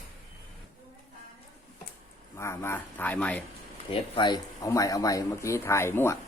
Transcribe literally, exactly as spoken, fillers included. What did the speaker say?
มามาถ่ายใหม่ test ไฟ เอาใหม่ เอาใหม่ เมื่อกี้ถ่ายมั่ว